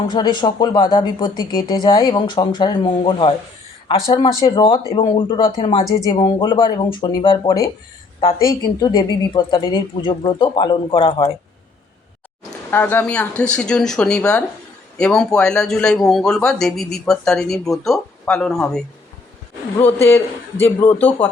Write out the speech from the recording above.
সংসারের সকল বাধা বিপত্তি কেটে যায় এবং সংসারের মঙ্গল হয়। আষাঢ় মাসের রথ এবং উল্টো রথের মাঝে যে মঙ্গলবার এবং শনিবার পড়ে, তাতেই কিন্তু দেবী বিপত্তারিণীর পুজো ব্রত পালন করা হয়। আগামী 28শে জুন শনিবার এবং 1 জুলাই মঙ্গলবার দেবী বিপত্তারিণীর ব্রত পালন হবে। ব্রতের যে ব্রত।